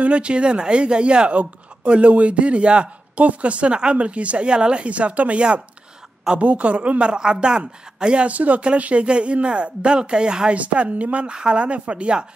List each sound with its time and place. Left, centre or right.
0.0 s speech: right
7.1 s speech: right
8.3 s speech: right
10.5 s speech: right